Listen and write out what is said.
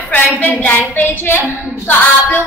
Front में blank page है, तो आप लोग।